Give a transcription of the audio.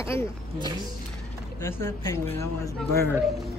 That's not penguin, that was bird.